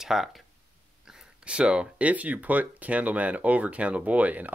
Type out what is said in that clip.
Attack. So if you put Candleman over Candleboy in